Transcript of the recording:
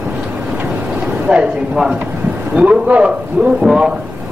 在情况，如果。